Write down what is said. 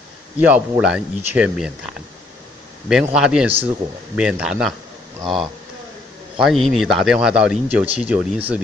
要不然一切免谈。棉花店失火免谈呐，啊！欢迎你打电话到097904。